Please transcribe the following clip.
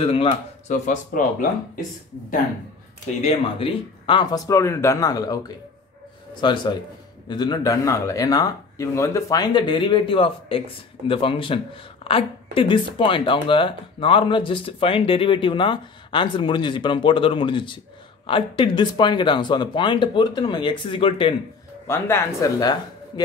புரியுதுங்களா? So first problem is done. So இதே மாதிரி first problem இன்னும் டன் ஆகலை. Okay, sorry, இது இன்னும் டன் ஆகலை. ஏன்னா இவங்க வந்து find the derivative of x இந்த function at this point. அவங்க நார்மலாக ஜஸ்ட் ஃபைண்ட் டெரிவேட்டிவ்னா ஆன்சர் முடிஞ்சிச்சு, இப்போ நம்ம போட்டதோடு முடிஞ்சிச்சு. At this point கேட்டாங்க. ஸோ அந்த பாயிண்ட்டை பொறுத்து நம்ம X is equal 10 வந்த ஆன்சரில்.